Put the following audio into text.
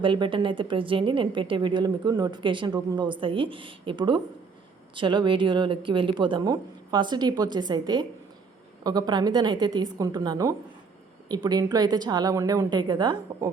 Bell button అయితే press చేయండి. నేను పెట్టే వీడియోలు మీకు నోటిఫికేషన్ రూపంలో వస్తాయి. ఇప్పుడు చలో వీడియోలోకి వెళ్ళిపోదాము. ఫస్ట్ టిప్ వచ్చేసి అయితే ఒక ప్రమిదనైతే తీసుకుంటున్నాను. ఇప్పుడు ఇంట్లో అయితే చాలా ఉండే ఉంటాయి కదా.